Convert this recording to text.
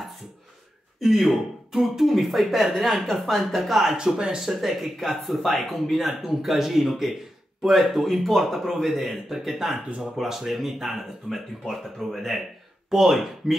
Io, tu mi fai perdere anche al fantacalcio, pensa te che cazzo fai, combinato un casino che poi ho detto in porta Provedel, perché tanto gioca con la Salernitana, ho detto metto in porta Provedel. Poi mi